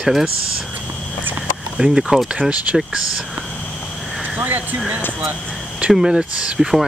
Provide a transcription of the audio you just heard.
Tennis. I think they're called tennis chicks. It's only got 2 minutes left. 2 minutes before my